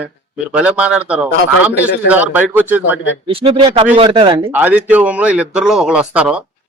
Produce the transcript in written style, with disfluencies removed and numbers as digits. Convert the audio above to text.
మీరు భలే మాట్లాడతారు. నామినేషన్ సార్ బయటకు వచ్చేది మట్టుకే. విష్ణుప్రియ కప్పు కొడుతుందండి. ఆదిత్య ఓంలో వీళ్ళిద్దరిలో ఒకళ్ళు వస్తారు.